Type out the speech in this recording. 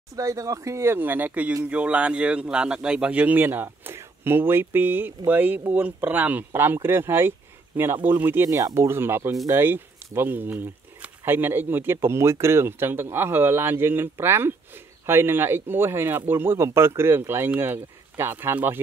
ស្ដីទាំងអស់គ្នាថ្ងៃនេះគឺយើងយកឡានយើងឡានដឹកដីរបស់យើងមាន1 2 3 4 5 5គ្រឿងហើយមានអាប៊ូលមួយទៀតនេះអាប៊ូលសម្រាប់រុញដីវងហើយមាន X មួយទៀត6គ្រឿងអញ្ចឹងទាំងអស់ឡានយើងមាន5ហើយនឹង X1 ហើយនឹងអាប៊ូលមួយ7គ្រឿងកន្លែងការដ្ឋានរបស់។